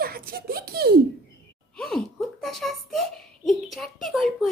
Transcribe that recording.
আছে দেখি। হ্যাঁ, হত্যা শাস্তে এই চারটে গল্প।